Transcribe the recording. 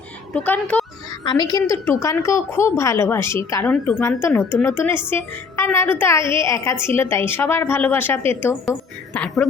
টুকানকেও আমি কিন্তু টুকানকেও খুব ভালোবাসি, কারণ টুকান তো নতুন নতুন এসছে, আর নাড়ু তো আগে একা ছিল, তাই সবার ভালোবাসা পেত। তারপর।